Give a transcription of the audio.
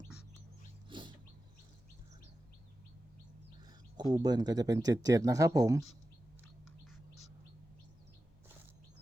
คู่เบิ้ลก็จะเป็น77นะครับผม